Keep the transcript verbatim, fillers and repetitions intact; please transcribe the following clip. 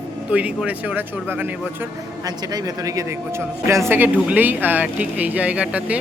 তৈরি করেছে ওরা চোরবাগান এবছর, অ্যান্ড সেটাই ভেতরে গিয়ে দেখবো। চলো, এন্ট্রান্স থেকে ঢুকলেই ঠিক এই জায়গাটাতে।